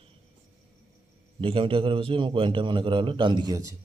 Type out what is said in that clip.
Decametre ঘরে বসবে এবং পয়েন্টটা মনে করা হলো ডান দিকে আছে।